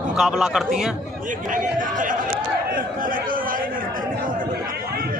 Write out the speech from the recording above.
मुकाबला करती हैं।